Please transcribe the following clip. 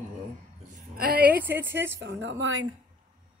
It's his phone, not mine.